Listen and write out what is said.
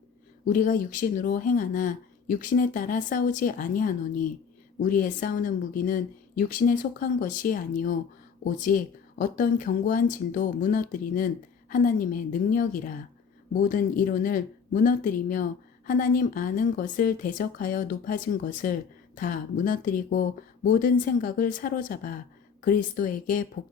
우리가 육신으로 행하나 육신에 따라 싸우지 아니하노니 우리의 싸우는 무기는 육신에 속한 것이 아니요 오직 어떤 견고한 진도 무너뜨리는 하나님의 능력이라. 모든 이론을 무너뜨리며 하나님 아는 것을 대적하여 높아진 것을 다 무너뜨리고 모든 생각을 사로잡아 그리스도에게.